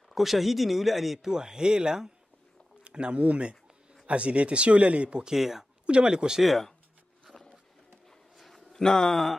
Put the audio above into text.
Kwa shahidi ni yule aliyepewa hela na mume azilete, sio yule aliyepokea. Huyu jamaa alikosea. Na.